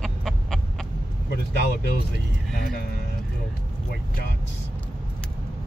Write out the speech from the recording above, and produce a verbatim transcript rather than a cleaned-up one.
But it's dollar bills they eat, not uh, little white dots.